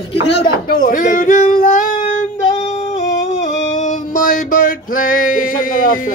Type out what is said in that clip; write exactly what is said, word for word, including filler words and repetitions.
To the land of my birthplace.